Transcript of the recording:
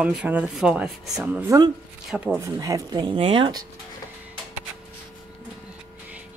In front of the fire for some of them. A couple of them have been out.